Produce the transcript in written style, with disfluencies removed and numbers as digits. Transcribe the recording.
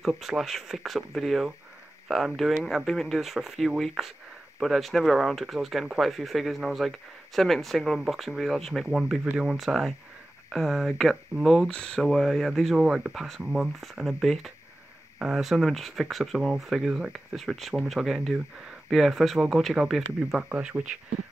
Up slash fix up video that I'm doing. I've been meaning to do this for a few weeks, but I just never got around to it because I was getting quite a few figures, and I was like, instead of making single unboxing videos, I'll just make one big video once I get loads. So yeah, these are all like the past month and a bit. Some of them are just fix-ups of old figures, like this Rich one, which I'll get into. But yeah, first of all, go check out BFW Backlash, which